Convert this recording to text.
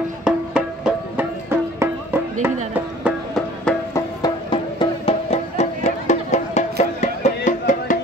দেখি দাদা।